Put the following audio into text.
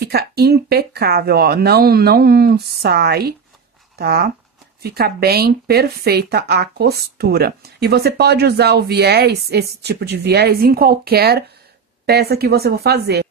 Fica impecável, ó, não sai, tá? Fica bem perfeita a costura. E você pode usar o viés, esse tipo de viés, em qualquer peça que você for fazer.